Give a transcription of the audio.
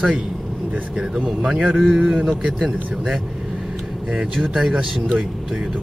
さいんですけれども、マニュアルの欠点ですよね。渋滞がしんどいというと。